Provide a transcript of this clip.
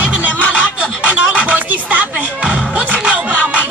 Living at my locker, and all the boys keep stopping. What you know about me?